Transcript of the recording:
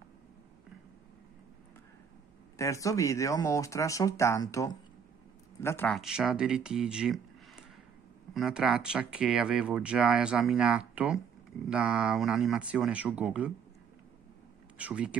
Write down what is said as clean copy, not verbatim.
Terzo video mostra soltanto la traccia dei litigi, una traccia che avevo già esaminato da un'animazione su Google, su Wikipedia.